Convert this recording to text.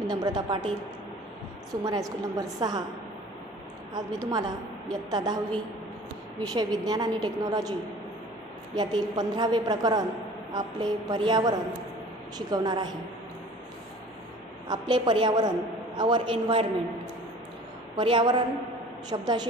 Namrata Patil, Suman high school number 6. आज मी तुम्हाला इयत्ता 10वी, विषय विज्ञान आणि टेक्नॉलॉजी यातील 15वे प्रकरण आपले पर्यावरण शिकवणार आहे. आपले पर्यावरण, our environment. पर्यावरण शब्दाशी.